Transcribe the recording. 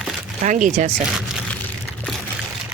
ભાંગી જશે.